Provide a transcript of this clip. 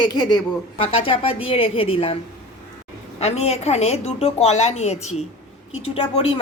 রেখে দেব। ঢাকা চাপা দিয়ে রেখে দিলাম। আমি এখানে দুটো কলা নিয়েছি, কিছুটা পরিমাণ।